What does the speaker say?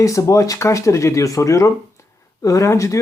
Ise bu açı kaç derece diye soruyorum. Öğrenci diyor.